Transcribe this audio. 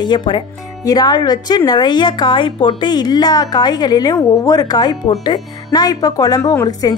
செய்ய போகிறேன். இறால் வச்சு நிறைய காய் போட்டு எல்லா காய்களிலும் ஒவ்வொரு காய் போட்டு நான் இப்போ குழம்பு உங்களுக்கு செஞ்சு.